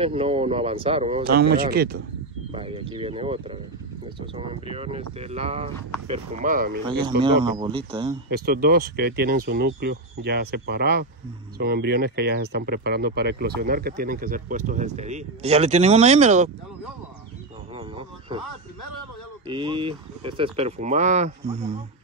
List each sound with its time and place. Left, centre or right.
0.0 s speech: centre
2.5 s speech: centre
6.9 s speech: centre
8.3 s speech: right
17.7 s a sound: centre
19.4 s speech: centre